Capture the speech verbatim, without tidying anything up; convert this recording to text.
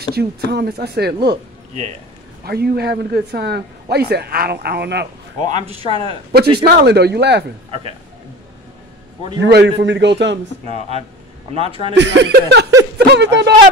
You, Thomas. I said, look. Yeah. Are you having a good time? Why you said, I don't, I don't know. Well, I'm just trying to. But you smiling though. You laughing. Okay. What do you, you ready for me to go, Thomas? No, I'm. I'm not trying to do anything. Thomas don't know how.